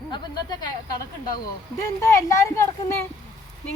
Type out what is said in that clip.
അപ്പൊ ഇന്നത്തെ കണക്കുണ്ടാവോ? ഇതെന്താ എല്ലാരും കിടക്കുന്നേ?